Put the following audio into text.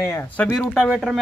सभी रूटावेटर में।